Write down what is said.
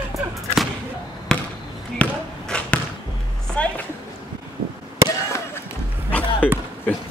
Psych.